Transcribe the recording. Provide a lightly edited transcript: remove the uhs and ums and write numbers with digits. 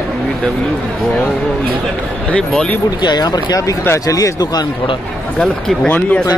BW अरे बॉलीवुड क्या है यहाँ पर, क्या बिकता है? चलिए इस दुकान में थोड़ा। गल्फ की 1 to